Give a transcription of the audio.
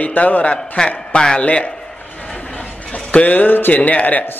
ទៅរដ្ឋបាលៈ គឺជាអ្នករ